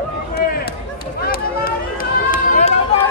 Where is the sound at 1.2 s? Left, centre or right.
Left.